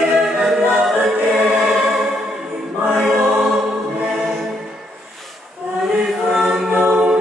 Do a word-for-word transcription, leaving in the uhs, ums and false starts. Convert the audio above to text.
And love again in my own land. But if I'm no